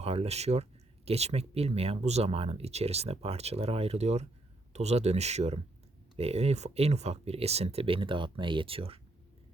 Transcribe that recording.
Buharlaşıyor, geçmek bilmeyen bu zamanın içerisinde parçalara ayrılıyor, toza dönüşüyorum ve en ufak bir esinti beni dağıtmaya yetiyor.